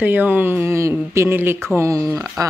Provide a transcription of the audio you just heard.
Ito yung binili kong